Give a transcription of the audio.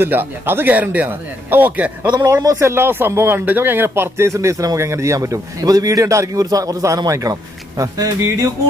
ഇല്ല, അത് ഗ്യാരണ്ടിയാണ്. ഓക്കെ, അപ്പൊ നമ്മൾ ഓൾമോസ്റ്റ് എല്ലാ സംഭവം കണ്ട് നമുക്ക് എങ്ങനെ പർച്ചേസിന്റെ നമുക്ക് എങ്ങനെ ചെയ്യാൻ പറ്റും? ഇപ്പൊ ഇത് വീഡിയോ ഉണ്ട്, ആർക്കെങ്കിലും കുറച്ച് സാധനം വാങ്ങിക്കണം. വീഡിയോ.